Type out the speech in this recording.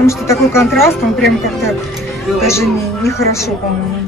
Потому что такой контраст, он прям как-то даже нехорошо, по-моему.